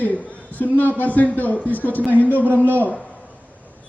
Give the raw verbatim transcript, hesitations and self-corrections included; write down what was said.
సున్నా పర్సెంట్ తీసుకొచ్చిన హిందూపురంలో.